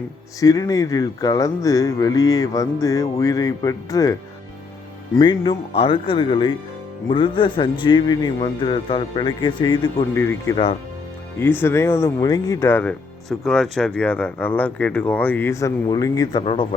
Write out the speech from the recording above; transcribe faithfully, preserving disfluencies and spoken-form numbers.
சிறுநீரில் கலந்து வெளியே வந்து உயிரை பெற்று மீண்டும் அரக்கர்களை மிருத சஞ்சீவினி மந்திரத்தால் பிழைக்க செய்து கொண்டிருக்கிறார். ஈசனே வந்து முழுங்கிட்டாரு சுக்கராச்சாரியாரை. நல்லா கேட்டுக்கோங்க, ஈசன் முழுங்கி தன்னோட.